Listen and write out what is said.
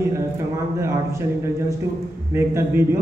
Command the artificial intelligence to make that video.